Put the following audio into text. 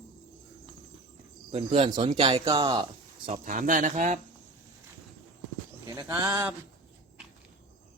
เพื่อนๆสนใจก็สอบถามได้นะครับ โอเคนะครับ